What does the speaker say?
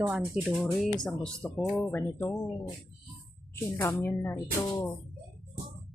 Ito, Auntie Doris, ang gusto ko. Ganito. Shin Ramyun na ito.